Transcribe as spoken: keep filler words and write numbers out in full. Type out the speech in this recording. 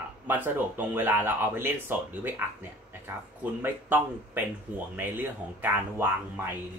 มันสะดวกตรงเวลาเราเอาไปเล่นสดหรือไปอัดเนี่ยนะครับ คุณไม่ต้องเป็นห่วงในเรื่องของการวางไมค์